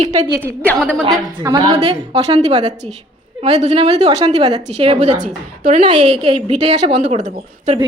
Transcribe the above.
দিয়েছিস, আমাদের মধ্যে অশান্তি বাজাচ্ছিস, আমাদের দুজনের মধ্যে তুই অশান্তি বাজাচ্ছিস, এবার বোঝাচ্ছি তোরে না এই ভিটে আসা বন্ধ করে দেবো তোর।